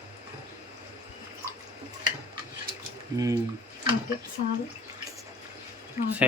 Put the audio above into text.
Okay, చాలు.